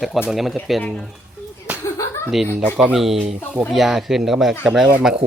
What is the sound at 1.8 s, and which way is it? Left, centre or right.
Slap, left.